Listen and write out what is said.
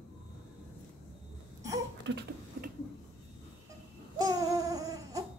Aduh.